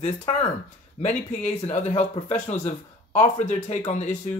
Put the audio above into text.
This term. Many PAs and other health professionals have offered their take on the issue.